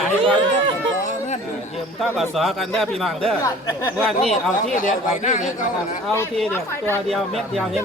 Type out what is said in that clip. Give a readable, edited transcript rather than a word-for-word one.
ยืม ธ.ก.ส. กันเด้อพี่น้องเด้อ งวดนี้เอาที่เด็ด เอาที่เด็ดนะครับ เอาที่เด็ด ตัวเดียวเม็ดเดียวเ